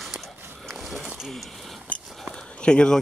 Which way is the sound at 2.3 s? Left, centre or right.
Centre.